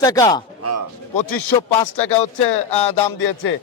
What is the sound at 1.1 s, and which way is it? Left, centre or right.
Speech, left.